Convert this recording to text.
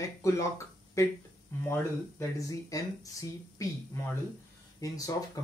McCulloch-Pitts model, that is the MCP model in soft.